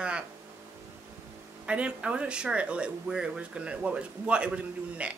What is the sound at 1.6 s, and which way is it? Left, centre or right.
Speech, centre.